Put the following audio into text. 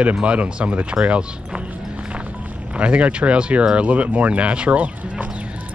Of mud on some of the trails. I think our trails here are a little bit more natural.